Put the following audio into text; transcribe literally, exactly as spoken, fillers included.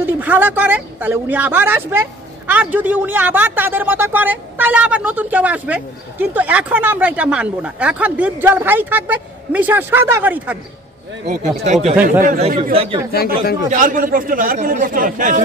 যদি ভালো করে তাহলে উনি আবার আসবে, আর যদি উনি আবার তাদের মতো করে তাহলে আবার নতুন কেউ আসবে। কিন্তু এখন আমরা এটা মানবো না। এখন ডিপজল ভাই থাকবে, মিশা সওদাগরই থাকবে। আর কোনো প্রশ্ন না, আর কোনো প্রশ্ন না।